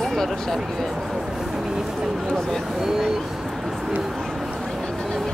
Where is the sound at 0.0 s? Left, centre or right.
Centre.